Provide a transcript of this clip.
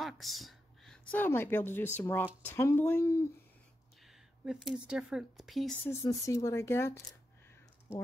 So I might be able to do some rock tumbling with these different pieces and see what I get. Or